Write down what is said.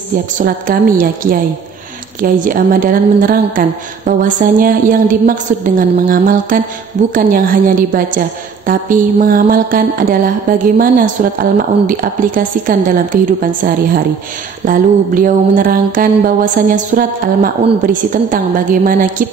Setiap sholat kami ya Kiai. Kiai Haji Ahmad Dahlan menerangkan bahwasanya yang dimaksud dengan mengamalkan bukan yang hanya dibaca, tapi mengamalkan adalah bagaimana surat Al-Maun diaplikasikan dalam kehidupan sehari-hari. Lalu beliau menerangkan bahwasanya surat Al-Maun berisi tentang bagaimana kita